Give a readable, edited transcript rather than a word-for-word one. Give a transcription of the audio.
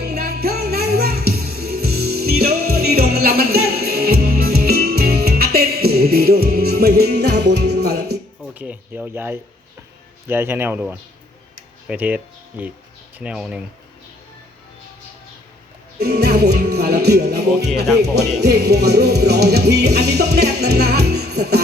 นางข้างในรัก ดีโดดีดงละมันเต้น อะเต้นโดดีโดไม่เห็นหน้าบนกาล โอเค เดี๋ยวย้าย channel ดูก่อน ไป test อีก channel หนึ่ง หน้าบนคาละเพื่อละ โอเคดังปกติ เทควงรูปรออย่างพี่อันนี้ต้องแนบนานๆสไต